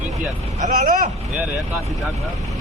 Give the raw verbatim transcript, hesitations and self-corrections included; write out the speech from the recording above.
હાલો હાલો. તેર એકાસી.